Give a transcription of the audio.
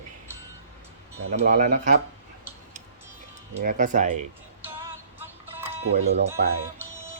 ใส่น้ำร้อนแล้วนะครับ นี่แล้วก็ใส่ กล้วยลงไป